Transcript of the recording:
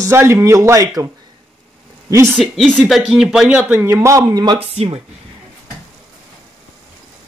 Жали мне лайком. Если такие непонятно ни мамы, ни Максимы.